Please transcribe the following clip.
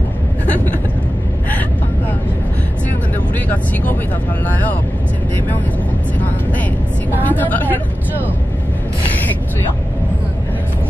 감사합니다. 지금 근데 우리가 직업이 다 달라요. 지금 4명이서 같이 가는데 직업이 다 달라요. 백주. 백주요? 응.